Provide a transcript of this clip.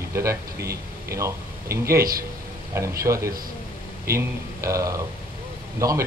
Directly, engaged, and I'm sure this in normative.